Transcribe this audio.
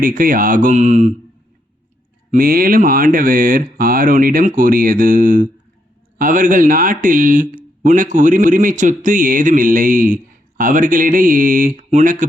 உடன்படிக்கை ஆகும். மேலும் ஆண்டவர் ஆரோனிடம் கூறியது: அவர்கள் நாட்டில் உனக்கு உரிமை சொத்து ஏதுமில்லை. அவர்களிடையே உனக்கு.